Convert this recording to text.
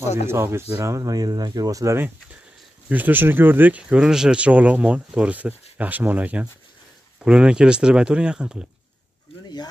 Ozgina savob beramiz. Mana yildan ko'rib olsalaring. Yurish turishini ko'rdik. Ko'rinishi chiroyli mol, to'g'risi yaxshi mol ekan. Pulini kelishtirib aytavering yaqin qilib. Pulini.